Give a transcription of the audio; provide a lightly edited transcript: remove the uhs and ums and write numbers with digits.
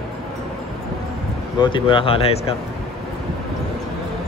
बहुत ही बुरा हाल है इसका।